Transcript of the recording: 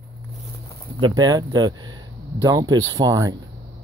The bed, the dump is fine.